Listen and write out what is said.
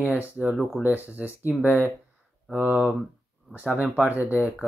Lucrurile să se schimbe, să avem parte de